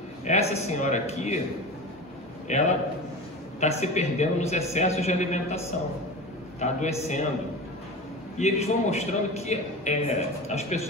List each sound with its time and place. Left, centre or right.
0.2 s a man's voice: left
2.5 s a man's voice: left
6.6 s a man's voice: left
8.4 s a man's voice: left